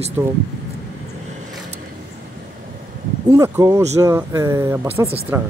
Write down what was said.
Una cosa abbastanza strana.